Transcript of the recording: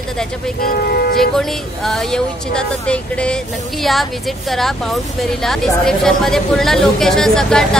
तर त्याच्यापैकी जे कोणी येऊ इच्छितात तर ते इकडे नक्की या, व्हिजिट करा माउंट मेरीला. डिस्क्रिप्शनमध्ये पूर्ण लोकेशन सकट.